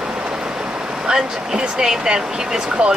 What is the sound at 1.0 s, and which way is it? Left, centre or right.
Speech, centre.